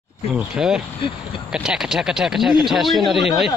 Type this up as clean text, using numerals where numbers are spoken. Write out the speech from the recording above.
Okay. Kathè, kathè, kathè, kathè, kathè, shu na di hoi.